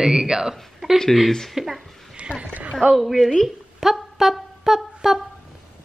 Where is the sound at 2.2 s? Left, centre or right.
Right.